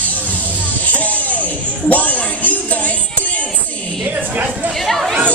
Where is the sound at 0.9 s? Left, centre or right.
Left.